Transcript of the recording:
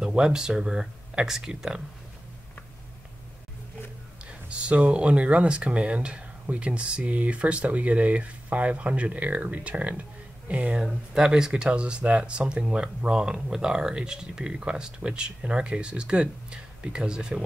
The web server execute them. So when we run this command, we can see first that we get a 500 error returned. And that basically tells us that something went wrong with our HTTP request, which in our case is good, because if it